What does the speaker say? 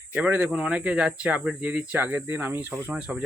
এবারে দেখুন, অনেকে যাচ্ছে আপডেট দিয়ে দিচ্ছে আগের দিন। আমি সবসময় সব।